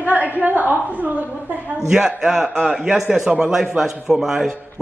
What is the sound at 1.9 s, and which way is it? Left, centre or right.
A man's voice, centre.